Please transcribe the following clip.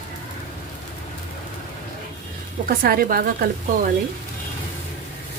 ఒకసారి బాగా కలుపుకోవాలి.